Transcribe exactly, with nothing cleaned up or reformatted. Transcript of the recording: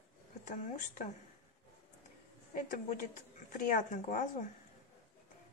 Потому что это будет приятно глазу.